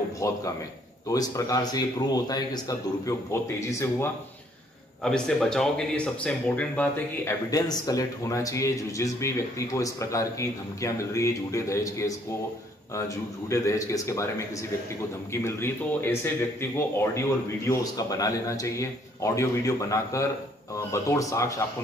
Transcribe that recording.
वो बहुत कम है। तो इस प्रकार से ये प्रूव होता है कि इसका दुरुपयोग बहुत तेजी से हुआ। अब इससे बचाव के लिए सबसे इंपॉर्टेंट बात है कि एविडेंस कलेक्ट होना चाहिए। जो जिस भी व्यक्ति को इस प्रकार की धमकियां मिल रही है, झूठे दहेज केस के बारे में किसी व्यक्ति को धमकी मिल रही है, तो ऐसे व्यक्ति को ऑडियो और वीडियो उसका बना लेना चाहिए। ऑडियो वीडियो बनाकर बतौर साक्ष्य आपको।